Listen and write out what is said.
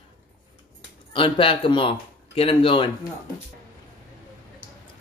Unpack them all. Get them going. Yeah.